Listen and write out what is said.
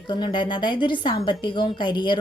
ണ്ടായിരുന്നു. അതായത് ഒരു സാമ്പത്തികവും കരിയറും.